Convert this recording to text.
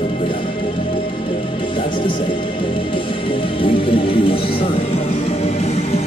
Reality. That's to say, we confuse signs.